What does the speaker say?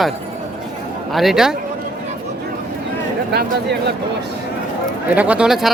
আর এটা? এটা কত হলে ছাড়া?